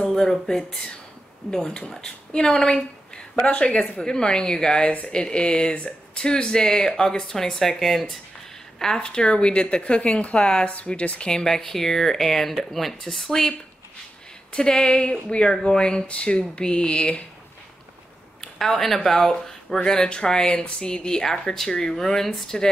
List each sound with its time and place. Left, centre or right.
0.1 s speech: centre
18.4 s a sound: centre
19.0 s speech: centre